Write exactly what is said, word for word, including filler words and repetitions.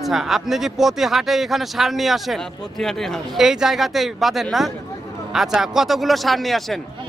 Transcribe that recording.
আচ্ছা, আপনি কি প্রতি হাটে এখানে সার নিয়ে আসেন? প্রতি হাটে। এই জায়গাতেই বাঁধেন না? আচ্ছা, কতগুলো সার নিয়ে আসেন?